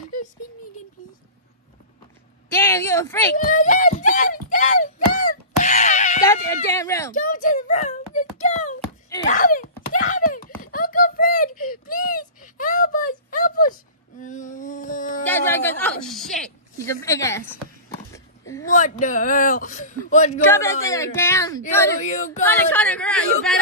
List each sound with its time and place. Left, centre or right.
2.5 s a woman's voice: centre
3.4 s speech: left
4.8 s a sound: left
6.2 s speech: centre
7.2 s a sound: left
15.2 s a woman's voice: centre
17.8 s a sound: centre
18.7 s speech: left
20.4 s speech: centre